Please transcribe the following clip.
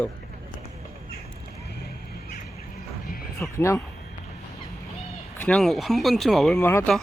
그래서 그냥 한 번쯤 와볼 만하다.